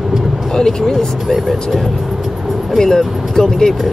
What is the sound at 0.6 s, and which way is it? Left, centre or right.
Speech, centre.